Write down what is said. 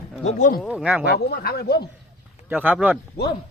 บวมบวม โอ้งามครับ บวมมาขับไอ้บวม เจ้าขับรถ บวม